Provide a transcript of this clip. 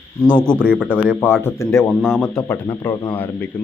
നോക്കൂ പ്രിയപ്പെട്ടവരെ, പാഠത്തിന്റെ ഒന്നാമത്തെ പഠന പ്രവർത്തനം ആരംഭിക്കുന്നു.